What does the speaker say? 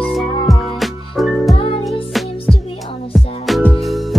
Side. Nobody seems to be on our side.